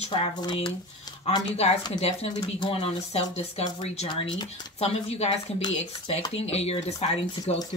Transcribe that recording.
Traveling. You guys can definitely be going on a self-discovery journey. Some of you guys can be expecting and you're deciding to go through.